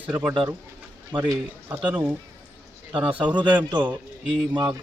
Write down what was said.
స్థిరపడ్డారు. మరి అతను తన సహృదయంతో ఈ మా